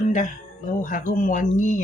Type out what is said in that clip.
Dah bau harum wangi.